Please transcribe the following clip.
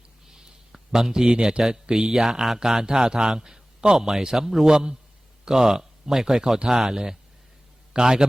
บางทีเนี่ยจะกริยาอาการท่าทางก็ไม่สำรวม ก็ไม่ค่อยเข้าท่าเลย กายก็